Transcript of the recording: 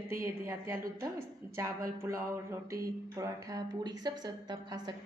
ये देहाती आलू दम चावल, पुलाव, रोटी, पराठा, पूरी सब साथ आप खा सकते।